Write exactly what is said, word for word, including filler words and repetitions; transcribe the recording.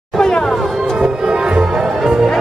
Allá.